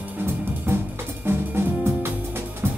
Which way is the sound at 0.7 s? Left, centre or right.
Right.